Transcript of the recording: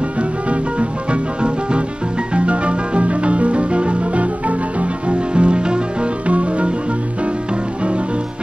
(no speech)